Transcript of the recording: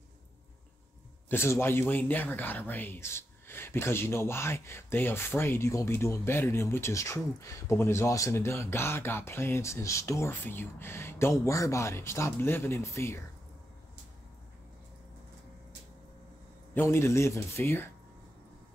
This is why you ain't never got a raise. Because you know why? They afraid you're going to be doing better than them, which is true. But when it's all said and done, God got plans in store for you. Don't worry about it. Stop living in fear. You don't need to live in fear.